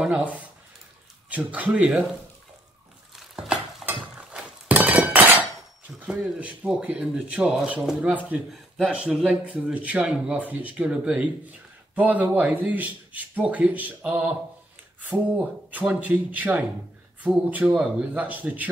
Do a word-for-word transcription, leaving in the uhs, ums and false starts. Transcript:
Enough to clear to clear the sprocket and the tyre, so I'm going to have to, that's the length of the chain roughly it's going to be. By the way, these sprockets are four twenty chain, four two oh, that's the chain.